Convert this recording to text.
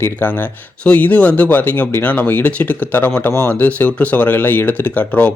இருக்காங்க. ஸோ இது வந்து பார்த்திங்க அப்படின்னா நம்ம இடிச்சிட்டு தரமட்டமாக வந்து செவுற்று சுவர்கள்லாம் எடுத்துகிட்டு கட்டுறோம்.